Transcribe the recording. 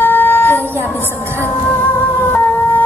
ภรรยาเป็นสำคัญ